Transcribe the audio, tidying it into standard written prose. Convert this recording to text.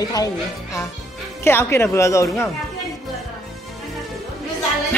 Thay gì? À, cái áo kia là vừa rồi đúng không?